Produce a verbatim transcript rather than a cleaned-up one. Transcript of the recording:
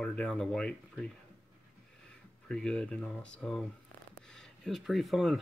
Watered down the white pretty, pretty good and all. So it was pretty fun.